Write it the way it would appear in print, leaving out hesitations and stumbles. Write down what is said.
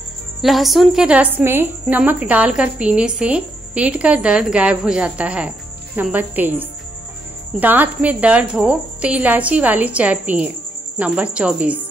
लहसुन के रस में नमक डालकर पीने से पेट का दर्द गायब हो जाता है। नंबर 23, दांत में दर्द हो तो इलायची वाली चाय पिएं। नंबर 24।